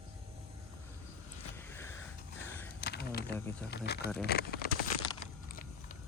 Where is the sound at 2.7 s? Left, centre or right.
Left.